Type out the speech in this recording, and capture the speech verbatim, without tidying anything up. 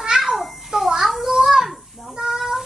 Tổ ong luôn. Đâu?